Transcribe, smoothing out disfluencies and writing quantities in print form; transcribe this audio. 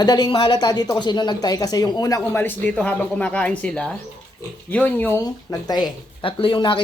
Madaling mahalata dito kung sino nagtae kasi yung unang umalis dito habang kumakain sila, yun yung nagtae. Tatlo yung nakita.